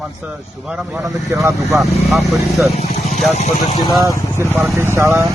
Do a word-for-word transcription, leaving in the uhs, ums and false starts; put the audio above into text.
माणसं शुभारंभ आनंद किराणा दुकान हा परिसर, त्याच पद्धतीनं सुशील मराठी शाळा.